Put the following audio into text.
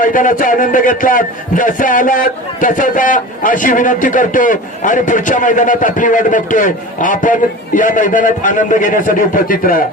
मैदानाचा आनंद घेतलात, जसं आलात तसं जा अशी विनंती करतो आणि पुढच्या मैदानात आपली वाट बघतोय. आपण या मैदानात आनंद घेण्यासाठी उपस्थित राहा.